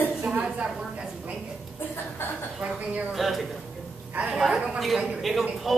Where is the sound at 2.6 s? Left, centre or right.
Right.